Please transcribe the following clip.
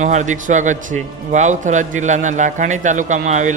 હાર્દિક સ્વાગત છે. વાવ થરાદ જિલ્લાના લાખાણી તાલુકામાં આવેલા.